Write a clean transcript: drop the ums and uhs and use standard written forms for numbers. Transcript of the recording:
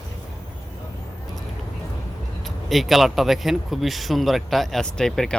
এই কালারটা দেখেন, খুবই সুন্দর একটা অ্যাশ টাইপের।